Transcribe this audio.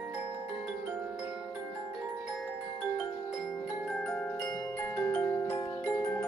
(no speech)